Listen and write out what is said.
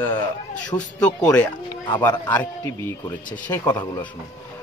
সুস্থ করে আবার আরেকটি বিয়ে করেছে, সেই কথাগুলো শুনুন।